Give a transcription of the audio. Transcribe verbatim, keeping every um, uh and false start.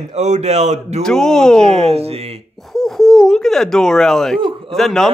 Odell dual, dual jersey. Woo-hoo, look at that dual relic. Ooh, is that numbered?